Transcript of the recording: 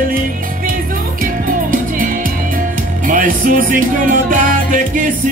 Fiz o que pude, mas os incomodados é que se